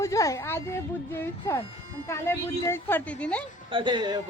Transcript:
જ હોય. આજે ભૂત જેવી જ છે અને કાલે ભૂત જેવી જ ફરતી હતી ને. અરે.